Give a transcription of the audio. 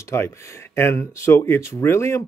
Type. And so it's really